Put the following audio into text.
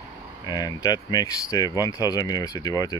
And that makes the 1000 millimeter divider